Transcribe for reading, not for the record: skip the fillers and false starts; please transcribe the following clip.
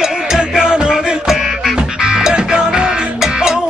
Get down on it. Get down on it. Oh.